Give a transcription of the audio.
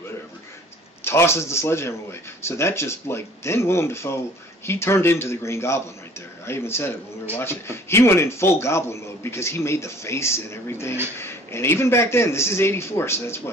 Whatever. Tosses the sledgehammer away. So that just, like, then Willem Dafoe, he turned into the Green Goblin right there. I even said it when we were watching it. He went in full Goblin mode because he made the face and everything. And even back then, this is 84, so that's what,